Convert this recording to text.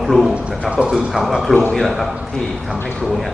ครูนะครับก็คือคำว่าครูนี่แหละครับที่ทำให้ครูเนี่ย